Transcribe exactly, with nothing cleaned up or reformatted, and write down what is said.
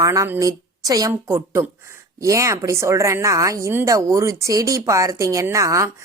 பணம் நிச்சயம் கொட்டும். ஏன் அப்படி சொல்றேன்னா, இந்த ஒரு செடி பார்த்தீங்கன்னா.